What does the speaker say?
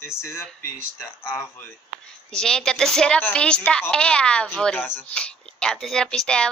Terceira pista, árvore. Gente, a terceira pista é árvore. A terceira pista é